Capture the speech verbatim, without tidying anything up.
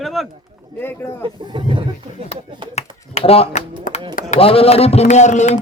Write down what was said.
रा- वावेलवाडी premier league.